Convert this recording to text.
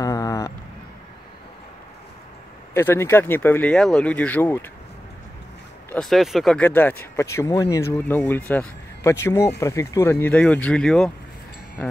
Это никак не повлияло, люди живут. Остается только гадать, почему они живут на улицах, почему префектура не дает жилье.